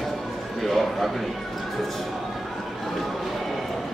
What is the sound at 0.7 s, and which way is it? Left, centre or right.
Speech, centre.